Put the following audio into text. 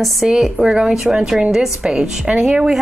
See, we're going to enter in this page, and here we